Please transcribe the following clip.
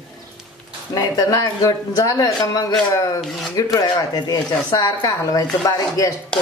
नाही तर ना घट झालं का मग गिटुळ्या वाहत्यात याच्या. सारखं हलवायचं बारीक गॅस.